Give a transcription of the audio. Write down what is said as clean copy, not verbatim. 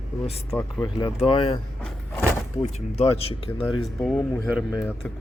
Ось так виглядає. Потім датчики на різьбовому герметику.